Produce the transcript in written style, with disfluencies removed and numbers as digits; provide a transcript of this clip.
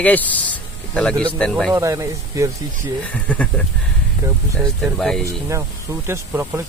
Guys, kita lagi standby. Biar siji ya. Gabus Standby. Kenyang. Sudah bolak-balik.